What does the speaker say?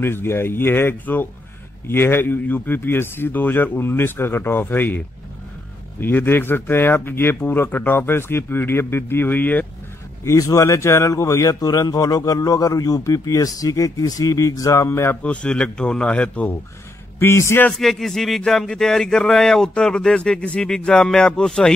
गया है। ये है यूपीपीएससी 2019 का कट ऑफ है। ये देख सकते हैं आप, ये पूरा कट ऑफ है, इसकी पीडीएफ भी दी हुई है। इस वाले चैनल को भैया तुरंत फॉलो कर लो अगर यूपीपीएससी के किसी भी एग्जाम में आपको सिलेक्ट होना है तो। पीसीएस के किसी भी एग्जाम की तैयारी कर रहे हैं या उत्तर प्रदेश के किसी भी एग्जाम में आपको सही।